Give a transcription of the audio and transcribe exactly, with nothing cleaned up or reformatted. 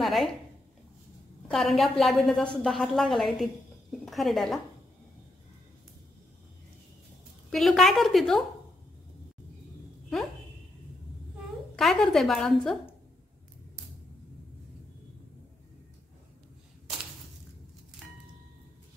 आहे, कारण की आपल्या अभिनयाचा सुद्धा हात लागलाय ती खरड्याला. पिल्लू काय करते तू? हं? काय करते बाळांचं?